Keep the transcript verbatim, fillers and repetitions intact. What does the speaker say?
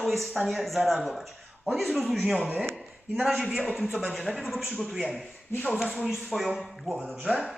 Jest w stanie zareagować. On jest rozluźniony i na razie wie o tym, co będzie. Najpierw go przygotujemy. Michał, zasłonisz swoją głowę, dobrze?